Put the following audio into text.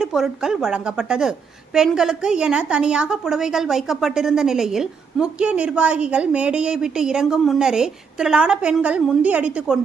பொருட்கள் வழங்கப்பட்டது. பெண்களுக்கு என தனியாக புடவைகள் வைக்கப்பட்டிருந்த நிலையில் முக்கிய நிர்வாகிகள் மேடையை விட்டு இறங்கும் முன்னரே திரளான பெண்கள் முந்தி அடித்துக் கொண்டு.